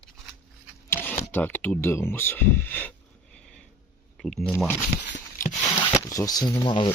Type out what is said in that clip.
Так, тут дивимося. Тут нема. Зовсім нема, але.